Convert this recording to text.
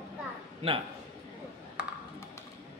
Nah.